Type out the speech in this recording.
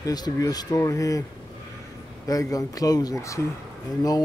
There used to be a store here that gonna close it, see? And no.